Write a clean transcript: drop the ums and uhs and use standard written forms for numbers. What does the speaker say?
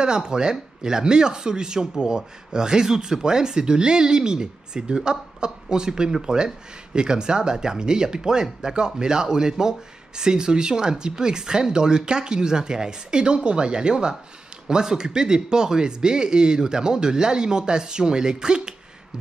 Avez un problème, et la meilleure solution pour résoudre ce problème, c'est de l'éliminer. C'est de hop, hop, on supprime le problème, et comme ça, bah, terminé, il n'y a plus de problème, d'accord? Mais là, honnêtement, c'est une solution un petit peu extrême dans le cas qui nous intéresse. Et donc, on va y aller, on va s'occuper des ports USB et notamment de l'alimentation électrique.